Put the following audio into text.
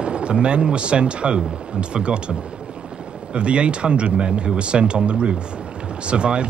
The men were sent home and forgotten. Of the 800 men who were sent on the roof, survivors.